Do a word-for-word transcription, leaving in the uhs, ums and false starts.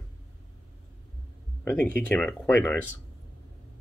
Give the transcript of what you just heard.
I think he came out quite nice.